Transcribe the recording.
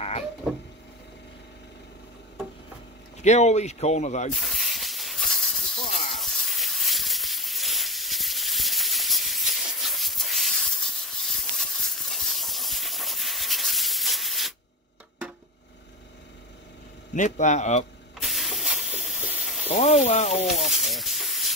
Get all these corners out. Nip that up. Blow that all off there.